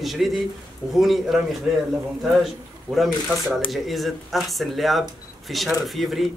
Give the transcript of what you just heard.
جريدي، وهوني رامي خذا l'avantage ورامي يتحصل على جائزة أحسن لاعب في شهر فيفري.